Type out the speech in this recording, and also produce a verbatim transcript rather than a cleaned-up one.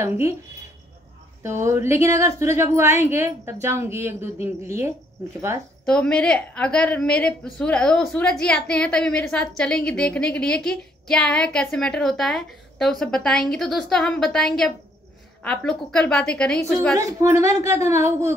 जाऊंगी तो, लेकिन अगर सूरज बाबू आएंगे तब जाऊंगी एक दो दिन के लिए उनके पास। तो मेरे अगर मेरे सूरज वो सूरज जी आते हैं तभी मेरे साथ चलेंगी देखने के लिए कि क्या है, कैसे मैटर होता है, तो सब बताएंगी। तो दोस्तों हम बताएंगे, अब आप लोग को कल बातें करेंगे कुछ बात। सूरज फोन वन कर हम।